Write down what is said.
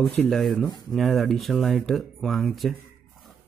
പൗച്ചില്ലായിരുന്നു, ഞാനത് അഡീഷണലായിട്ട് വാങ്ങിച്ച്.